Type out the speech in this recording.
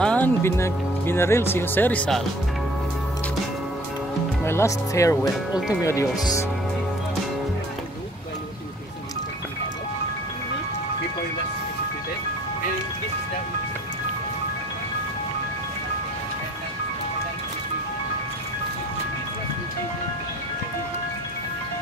Saan binaril si Jose Rizal? My last farewell, ultimo adios. Before he was executed, and this is the.